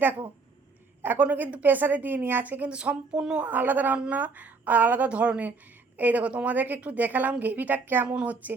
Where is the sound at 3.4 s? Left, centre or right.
Right.